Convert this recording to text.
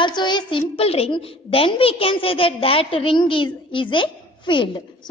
Also a simple ring, then we can say that that ring is a field.